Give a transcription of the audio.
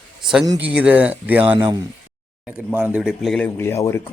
சங்கீத தியானம். எனக்கு அன்பான பிள்ளைகளை, உங்கள் யாவருக்கும்.